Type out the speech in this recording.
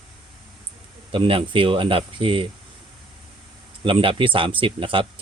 ตำแหน่งฟิลอันดับที่ ลำดับที่ 30 นะครับ